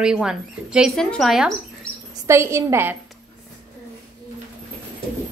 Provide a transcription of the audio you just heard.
One. Jason, try up. Stay in bed.